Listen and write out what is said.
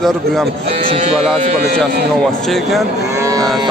Bu ham uchinchi bolasi, bolachasi novvoscha ekan.